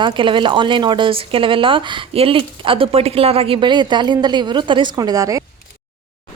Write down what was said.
ಕೆಲವೆಲ್ಲ online orders, ಕೆಲವೆಲ್ಲ ಎಲ್ಲಿ ಅದು ಪರ್ಟಿಕ್ಯುಲರ್ ಆಗಿ ಬೆಳೆಯುತ್ತೆ ಅಲ್ಲಿಂದಲೇ ಇವರು ತರಿಸ್ಕೊಂಡಿದ್ದಾರೆ.